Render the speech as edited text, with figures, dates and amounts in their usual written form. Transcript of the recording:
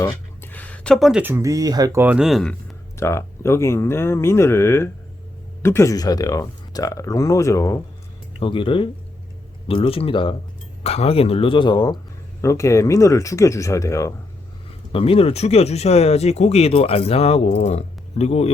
첫 번째 준비할 거는, 자, 여기 있는 미늘을 눕혀 주셔야 돼요. 자, 롱노즈로 여기를 눌러줍니다. 강하게 눌러줘서 이렇게 미늘을 죽여 주셔야 돼요. 미늘을 죽여 주셔야지 고기도 안 상하고, 그리고.